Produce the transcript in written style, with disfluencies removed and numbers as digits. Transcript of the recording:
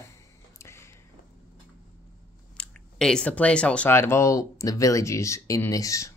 It's the place outside of all the villages in this